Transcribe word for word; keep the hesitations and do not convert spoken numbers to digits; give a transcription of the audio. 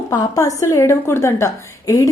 పాప అస్సలు ఏడవకూడదంట. ఏడి.